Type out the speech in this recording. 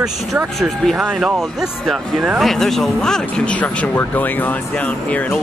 Structures behind all of this stuff, you know? Man, there's a lot of construction work going on down here in Old